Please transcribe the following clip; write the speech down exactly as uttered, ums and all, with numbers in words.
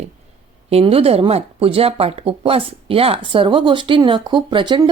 हिंदू धर्मात पूजापाठ, उपवास या सर्व गोष्टींना खूप प्रचंड.